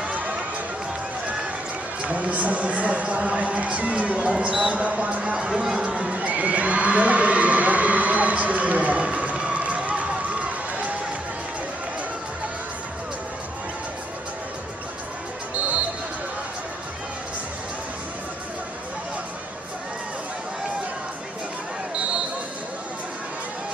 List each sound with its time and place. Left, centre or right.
2.0 s speech: right
4.3 s speech: centre
5.5 s speech: centre
6.1 s a sound: right